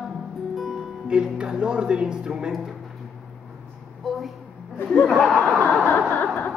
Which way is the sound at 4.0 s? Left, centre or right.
Centre.